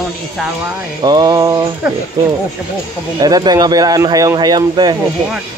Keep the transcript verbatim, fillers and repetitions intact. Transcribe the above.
Ical wae. Oh, gitu. Sepuh-sepuh kebun. Eta teh ngabelaan hayam-hayam teh. Muhun.